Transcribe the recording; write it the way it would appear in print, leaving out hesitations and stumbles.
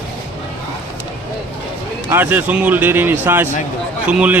આ છે સુમુલ ડેરીની છાશ. સુમૂલની.